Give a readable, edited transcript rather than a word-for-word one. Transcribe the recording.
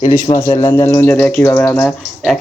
ইলিশ মাছের লেঞ্জা লুঞ্জা দিয়ে কীভাবে রান্না। এক।